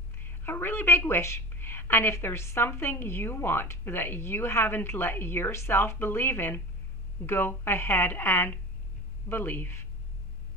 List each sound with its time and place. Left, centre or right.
0.4 s a woman's voice: left